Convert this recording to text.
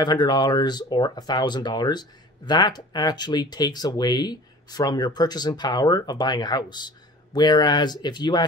$500 or $1,000, that actually takes away from your purchasing power of buying a house. Whereas if you